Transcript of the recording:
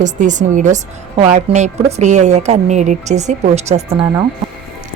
తీసిన వీడియోస్. వాటిని ఇప్పుడు ఫ్రీ అయ్యాక అన్నీ ఎడిట్ చేసి పోస్ట్ చేస్తున్నాను.